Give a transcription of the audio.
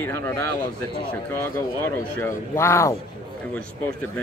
$800 at the Chicago Auto Show. Wow. It was supposed to have been.